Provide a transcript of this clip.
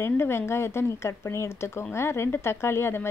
2 வெங்காயத்தை நீங்கள் கட் பண்ணி எடுத்துக்கோங்க. 2 தக்காளியை அதே மாதிரி.